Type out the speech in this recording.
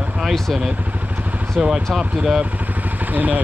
ice in it. So I topped it up and